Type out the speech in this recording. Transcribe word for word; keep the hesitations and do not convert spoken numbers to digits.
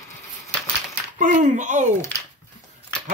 Boom! Oh!